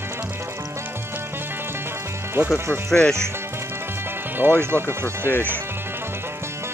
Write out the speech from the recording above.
Looking for fish. Always looking for fish.